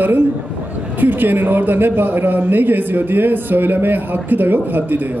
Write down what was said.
Türkiye'nin orada ne bayrağı ne geziyor diye söylemeye hakkı da yok, haddi de yok.